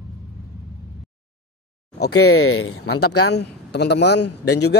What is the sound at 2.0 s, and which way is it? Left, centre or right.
Speech, left.